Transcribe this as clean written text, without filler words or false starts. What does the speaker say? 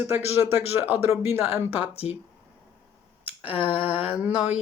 Także odrobina empatii. No.